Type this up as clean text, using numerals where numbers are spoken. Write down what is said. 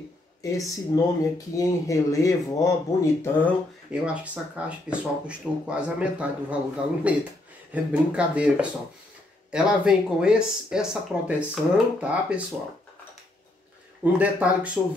Esse nome aqui em relevo, ó, bonitão. Eu acho que essa caixa, pessoal, custou quase a metade do valor da luneta. É brincadeira, pessoal. Ela vem com essa proteção, tá, pessoal? Um detalhe que só